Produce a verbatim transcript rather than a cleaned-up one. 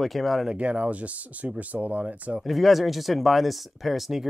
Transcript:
It came out, and again, I was just super sold on it. So, and if you guys are interested in buying this pair of sneakers,